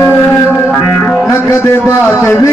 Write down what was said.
न कदे बात।